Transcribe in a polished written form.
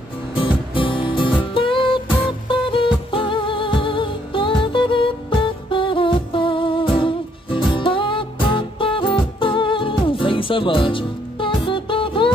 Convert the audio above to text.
Thank you so much.